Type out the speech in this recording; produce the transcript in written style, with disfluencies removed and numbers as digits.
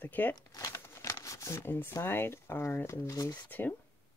The kit. And inside are these two.